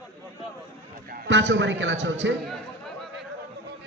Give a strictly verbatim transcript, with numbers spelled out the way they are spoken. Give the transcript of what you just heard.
পাঁচ ওভারে খেলা চলছে।